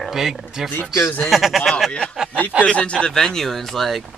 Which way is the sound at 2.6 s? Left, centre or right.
Left.